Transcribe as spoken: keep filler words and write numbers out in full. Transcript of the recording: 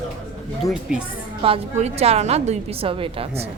দুই পিস। পাঁচ ভরি চার আনা দুই পিস হবে এটা। আচ্ছা। হ্যাঁ।